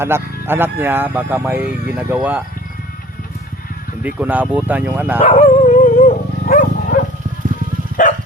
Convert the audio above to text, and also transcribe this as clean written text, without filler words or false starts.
Anak niya baka may ginagawa. Hindi ko naabutan yung anak.